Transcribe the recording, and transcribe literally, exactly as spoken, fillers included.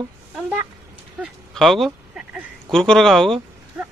खाओ को कुरकुरे खाओ।